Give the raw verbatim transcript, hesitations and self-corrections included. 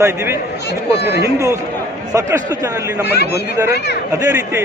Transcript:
ಇದ್ದೀವಿ. ಇದಕ್ಕೋಸ್ಕರ ಹಿಂದೂ ಸಾಕಷ್ಟು ಜನರಲ್ಲಿ ನಮ್ಮಲ್ಲಿ ಬಂದಿದ್ದಾರೆ. ಅದೇ ರೀತಿ.